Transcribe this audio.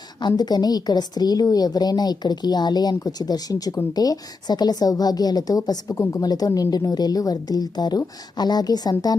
అందుకనే ఇక్కడ స్త్రీలు ఎవరైనా ఇక్కడికి ఆలయానికి వచ్చి దర్శించుకుంటే సకల సౌభాగ్యాలతో పసుపు కుంకుమలతో నిండు నూరేళ్లు వర్ధిల్లుతారు. అలాగే సంతాన.